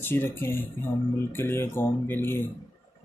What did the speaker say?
अच्छी रखें कि हम मुल्क के लिए, कौम के लिए।